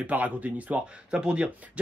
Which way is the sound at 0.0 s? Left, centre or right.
Right.